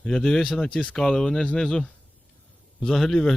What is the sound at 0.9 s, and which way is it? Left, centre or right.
A man's voice, centre.